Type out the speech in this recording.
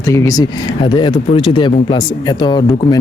থেকে গেছি, এত পরিচিত এবং প্লাস এত ডকুমেন্ট।